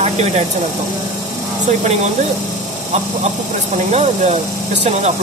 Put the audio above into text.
Activate ஆயிடுச்சுன்னு அர்த்தம். So இப்போ நீங்கள் வந்து அப் ப்ரெஸ் பண்ணிங்கன்னா இந்த பிஸ்டன் வந்து அப்.